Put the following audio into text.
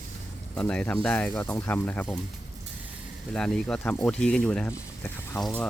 ตอนไหนทำได้ก็ต้องทำนะครับผม เวลานี้ก็ทำโอทีกันอยู่นะครับ แต่ขับเฮาก็